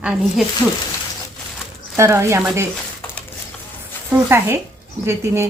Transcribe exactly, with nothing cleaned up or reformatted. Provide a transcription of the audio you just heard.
आणि हे फ्रूट, तर यामध्ये फ्रूट आहे जे तिने.